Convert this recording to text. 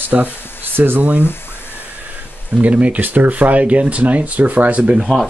Stuff sizzling. I'm going to make a stir fry again tonight. Stir fries have been hot.